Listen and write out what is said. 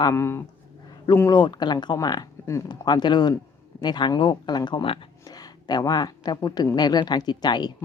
าม รุ่งโรจน์กำลังเข้ามาความเจริญในทางโลกกำลังเข้ามา แต่ว่าถ้าพูดถึงในเรื่องทางจิตใจ